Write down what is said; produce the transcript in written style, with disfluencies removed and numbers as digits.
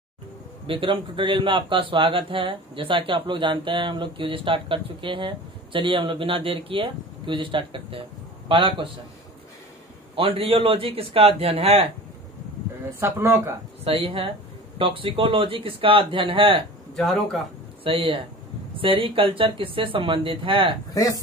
Vikram tutorial में आपका स्वागत है। जैसा कि आप लोग जानते हैं, हम लोग क्विज स्टार्ट कर चुके हैं। चलिए हम लोग बिना देर किए क्विज स्टार्ट करते हैं। पहला क्वेश्चन, ऑनरियोलॉजी किसका अध्ययन है? सपनों का। सही है। टॉक्सिकोलॉजी किसका अध्ययन है? जहरों का। सही है। सेरीकल्चर किससे संबंधित है?